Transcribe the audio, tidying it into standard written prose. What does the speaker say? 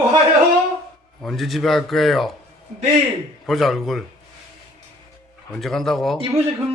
와요. 언제 집에 갈 거예요? 내일. 보자 얼굴. 언제 간다고? 이번 주.